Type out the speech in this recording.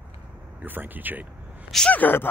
Your Frankie Chait.